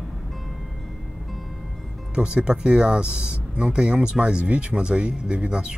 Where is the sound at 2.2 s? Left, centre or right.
Centre.